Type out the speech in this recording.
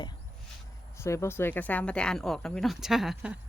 สวยบ่สวยก็ซ่างมาแต่อ่านออกนะพี่น้องจ้า